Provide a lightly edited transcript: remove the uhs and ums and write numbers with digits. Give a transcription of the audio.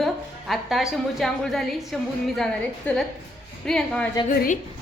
आता शंभूची आंघोळ झाली, शंभून मी जाणार आहे चलत प्रियंका माझ्या घरी.